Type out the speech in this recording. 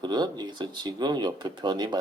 그릇. 여기서 지금 옆에 변이.